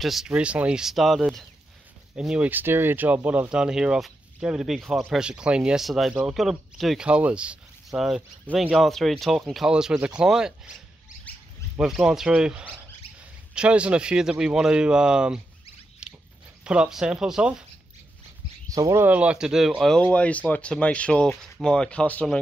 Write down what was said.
Just recently started a new exterior job. What I've done here, I've gave it a big high pressure clean yesterday, but I've got to do colours. So we've been going through talking colours with the client. We've gone through, chosen a few that we want to put up samples of. So what I like to do, I always like to make sure my customer